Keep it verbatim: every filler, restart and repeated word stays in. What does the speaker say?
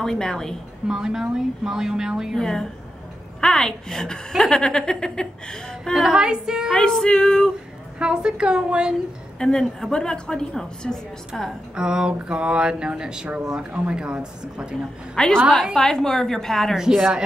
Molly Malley. Molly Malley? Molly O'Malley? Or... Yeah. Hi. Yeah. And hi, Sue. Hi, Sue. How's it going? And then uh, what about Claudino? Sue's, uh, oh, God, no, not Sherlock. Oh, my God, Susan Claudino. I just I, bought five more of your patterns. Yeah.